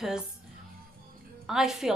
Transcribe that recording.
Because I feel